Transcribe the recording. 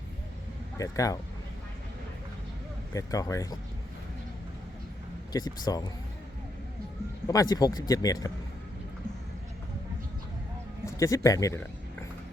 89 89ไป72ประมาณ16 17 เมตรครับ17 18 เมตรนี่แหละ